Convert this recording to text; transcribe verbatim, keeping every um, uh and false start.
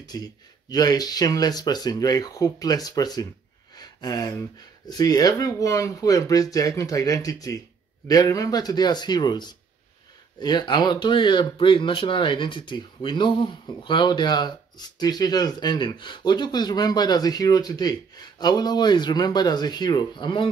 You are a shameless person. You are a hopeless person. And see, everyone who embraced their ethnic identity, they are remembered today as heroes. Yeah, I want to embrace national identity. We know how their situation is ending. Ojukwu is remembered as a hero today. Awolowo is remembered as a hero. Among